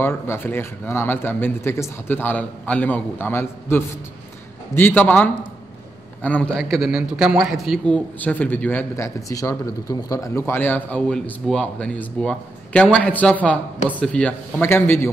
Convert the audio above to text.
بقى في الآخر، لأن أنا عملت append text، حطيت على اللي موجود، عملت ضفت. دي طبعا أنا متأكد ان انتوا كام واحد فيكم شاف الفيديوهات بتاعت ال C# اللي الدكتور مختار قال لكم عليها في أول أسبوع وثاني أسبوع؟ كام واحد شافها بص فيها؟ هما كام فيديو؟